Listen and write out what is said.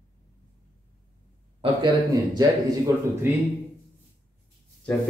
अब क्या रखेंगे, z is equal to 3, check.